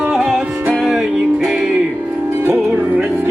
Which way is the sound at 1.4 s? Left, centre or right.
Centre.